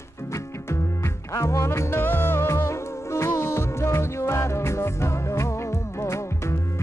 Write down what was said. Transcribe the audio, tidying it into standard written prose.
I wanna know who told you I don't love you no more.